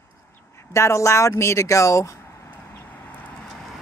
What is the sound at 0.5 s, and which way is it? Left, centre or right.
Speech, left.